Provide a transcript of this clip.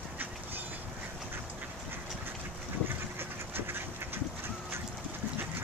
(no speech)